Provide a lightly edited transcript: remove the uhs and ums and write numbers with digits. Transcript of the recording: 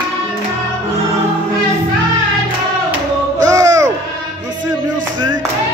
Oh, you see music.